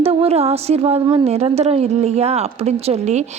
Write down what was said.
ஒரு ஆசீர்வாதமும் நிரந்தரம் இல்லையா அப்படின்னு சொல்லி.